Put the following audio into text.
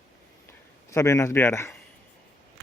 Sobie nazbiera.